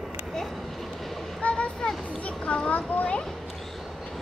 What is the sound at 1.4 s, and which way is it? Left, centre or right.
Vehicle, left.